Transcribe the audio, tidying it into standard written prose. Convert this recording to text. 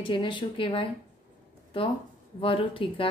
જેને શું કહેવાય? તો વરુથિકા.